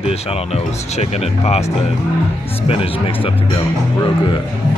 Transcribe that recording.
Dish, I don't know, it's chicken and pasta and spinach mixed up together. Real good.